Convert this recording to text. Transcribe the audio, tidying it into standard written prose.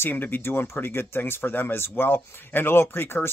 Seem to be doing pretty good things for them as well. And a little precursor.